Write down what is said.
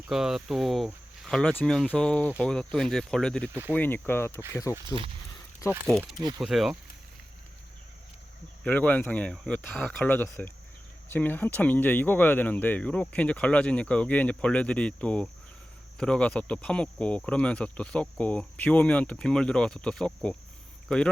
그러니까 또 갈라지면서 거기서 또 이제 벌레들이 또 꼬이니까 또 계속 또 썩고, 이거 보세요. 열과현상이에요. 이거 다 갈라졌어요. 지금 한참 이제 익어 가야 되는데 이렇게 이제 갈라지니까 여기에 이제 벌레들이 또 들어가서 또 파먹고, 그러면서 또 썩고, 비 오면 또 빗물 들어가서 또 썩고, 그러니까 이런.